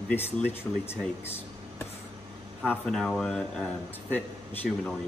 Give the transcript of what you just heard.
This literally takes half an hour to fit, assuming all your